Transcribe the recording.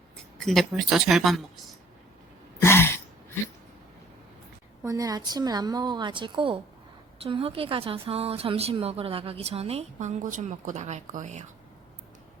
근데 벌써 절반 먹었어. 오늘 아침을 안 먹어가지고 좀 허기가 져서 점심 먹으러 나가기 전에 망고 좀 먹고 나갈 거예요.